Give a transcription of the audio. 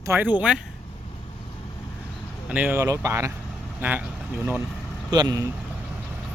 ถอยถูกไหม อันนี้ก็รถป่านะ นะฮะอยู่นนท์เพื่อน